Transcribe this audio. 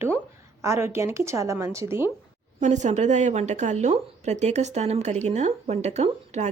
ఆరోగ్యానికి చాలా మంచిది. మన సంప్రదాయ వంటకాల్లో ప్రత్యేక స్థానం కలిగిన వంటకం రాగి.